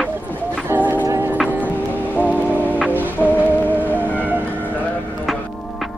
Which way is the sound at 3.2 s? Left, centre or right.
Left.